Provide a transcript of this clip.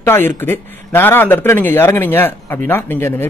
இருக்குது. நேராக அந்த இடத்துல நீங்கள் இறங்குனீங்க அப்படின்னா நீங்கள் இந்த மாதிரி.